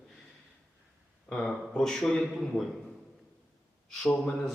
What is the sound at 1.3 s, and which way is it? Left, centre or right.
A man's voice, centre.